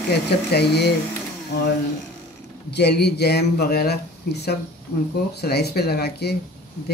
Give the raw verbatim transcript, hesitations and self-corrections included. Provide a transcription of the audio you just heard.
Ketchup चाहिए और jelly jam वगैरह, ये सब उनको स्लाइस पे लगा के।